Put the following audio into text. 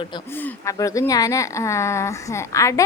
കേട്ടോ. അപ്പോഴേക്കും ഞാൻ അട.